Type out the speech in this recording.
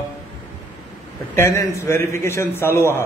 Tenants verification चालू आहा.